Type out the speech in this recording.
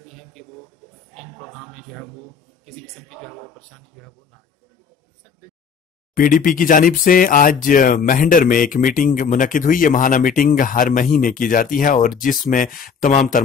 हैं कि वो इन प्रोग्राम में जो है वो किसी किस्म की जो है वो परेशानी जो है वो ना आए। PDP की जानिब से आज महेंडर में एक मीटिंग मुनक्किद हुई। ये महाना मीटिंग हर महीने की जाती है और जिसमें तमाम तर।